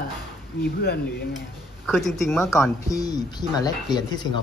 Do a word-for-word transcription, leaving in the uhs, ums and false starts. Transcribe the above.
มีเพื่อนหรือยังไงครับ คือจริง ๆ เมื่อก่อนพี่พี่มาแลกเปลี่ยนที่สิงค